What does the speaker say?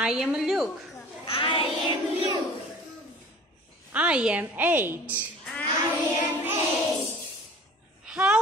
I am Luke. I am Luke. I am 8. I am 8. How